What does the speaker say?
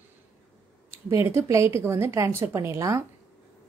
இப்போ எடுத்து பிளேட்டுக்கு வந்து ட்ரான்ஸ்ஃபர் பண்ணிடலாம்.